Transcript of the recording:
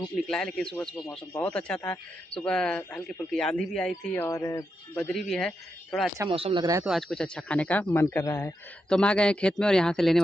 धूप निकला है, लेकिन सुबह सुबह मौसम बहुत अच्छा था। सुबह हल्की फुल्की आंधी भी आई थी और बदरी भी है, थोड़ा अच्छा मौसम लग रहा है। तो आज कुछ अच्छा खाने का मन कर रहा है, तो हम आ गए हैं खेत में और यहाँ से लेने।